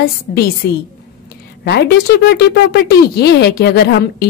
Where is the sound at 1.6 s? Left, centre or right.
Left.